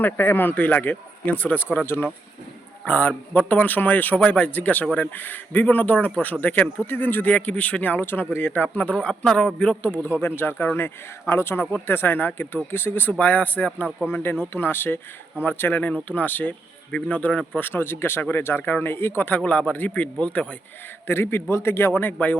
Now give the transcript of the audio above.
একটা অ্যামাউন্টই লাগে ইন্স্যুরেন্স করার জন্য। আর বর্তমান সময়ে সবাই ভাই জিজ্ঞাসা করেন বিভিন্ন ধরনের প্রশ্ন। দেখেন, প্রতিদিন যদি একই বিষয় নিয়ে আলোচনা করি, এটা আপনারাও বিরক্ত বোধ হবেন, যার কারণে আলোচনা করতে চায় না। কিন্তু কিছু কিছু ভাই আছে আপনার কমেন্টে নতুন আসে, আমার চ্যানেলে নতুন আসে, বিভিন্ন ধরনের প্রশ্ন জিজ্ঞাসা করে, যার কারণে এই কথাগুলো আবার রিপিট বলতে হয়। তো রিপিট বলতে গিয়ে অনেক ভাই।